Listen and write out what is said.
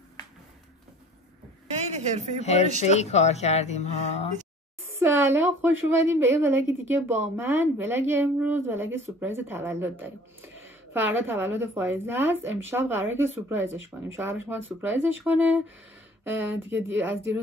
خیلی حرفه‌ای کار کردیم ها. سلام، خوش اومدیم به یه vlog دیگه با من. Vlog امروز vlog سورپرایز تولد داریم. فردا تولد فائزه است. امشب قراره که سورپرایزش کنیم. شوهرش می‌خواد سورپرایزش کنه دیگه. از دیروز.